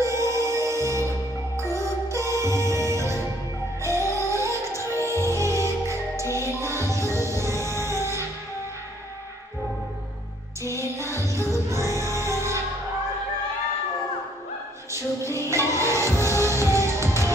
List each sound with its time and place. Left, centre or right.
0.0 s music: right
2.0 s music: right
10.7 s music: right
14.9 s music: right